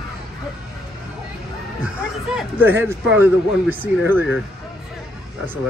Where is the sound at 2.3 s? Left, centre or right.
Centre.